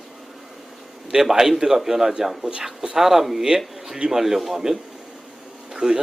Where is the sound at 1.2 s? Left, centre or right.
Centre.